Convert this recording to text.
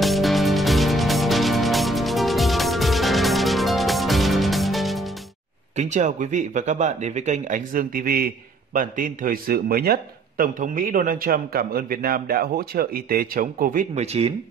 Kính chào quý vị và các bạn đến với kênh Ánh Dương TV. Bản tin thời sự mới nhất, Tổng thống Mỹ Donald Trump cảm ơn Việt Nam đã hỗ trợ y tế chống Covid-19.